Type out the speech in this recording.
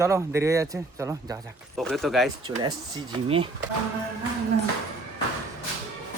চলো, দেরি হয়ে যাচ্ছে, চলো যাওয়া যাক। ওকে, তো গাইস, চলে আসছি জিমে।